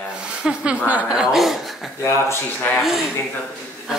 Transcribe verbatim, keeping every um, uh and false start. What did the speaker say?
Maar wel, ja precies. Nou ja, goed, ik denk dat, dat